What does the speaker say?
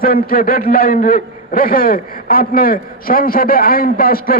কে deadline রেখে আপনি সংসদে আইন পাশ করে।